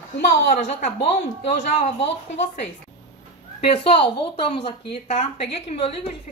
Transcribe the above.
Uma hora já tá bom, eu já volto com vocês. Pessoal, voltamos aqui, tá? Peguei aqui meu liquidificador.